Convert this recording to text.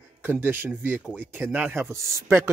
condition vehicle. It cannot have a speck of